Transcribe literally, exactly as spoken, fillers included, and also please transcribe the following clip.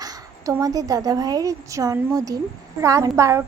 তোমাদের দাদাভাইয়ের জন্মদিন। রাত বারোটা।